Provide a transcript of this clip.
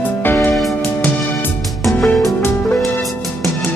(no speech)